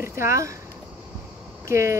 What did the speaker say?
Che.